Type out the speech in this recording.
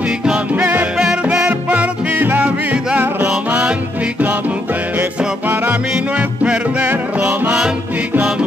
Que perder por ti la vida. Romántica mujer. Eso para mí no es perder. Romántica.